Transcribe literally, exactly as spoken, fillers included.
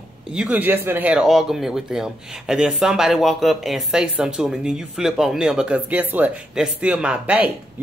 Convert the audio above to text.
You could just been had an argument with them, and then somebody walk up and say something to them, and then you flip on them because guess what? That's still my babe.